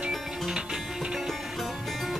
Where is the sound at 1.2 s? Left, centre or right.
Centre.